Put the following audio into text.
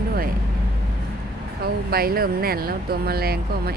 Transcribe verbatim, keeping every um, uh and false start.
ด้วย เขาใบเริ่มแน่นแล้วตัวแมลงก็มา